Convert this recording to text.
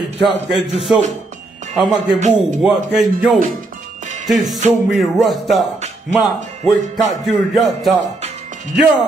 Chake so amake bu wa kenyo Tisumi Rasta ma wekachuyata. Ya.